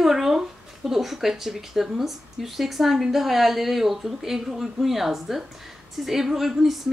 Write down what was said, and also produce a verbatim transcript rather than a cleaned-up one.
Bu da ufuk açıcı bir kitabımız. yüz seksen günde hayallere yolculuk. Ebru Uygun yazdı. Siz Ebru Uygun ismi